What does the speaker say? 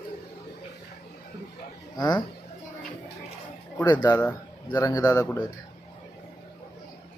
हां, कुठे आहेत दादा? जरांगे दादा कुठे आहेत?